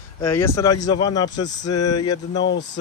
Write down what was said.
Jest realizowana przez jedną z